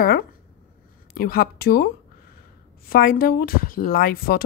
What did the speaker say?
You have to find out live photo.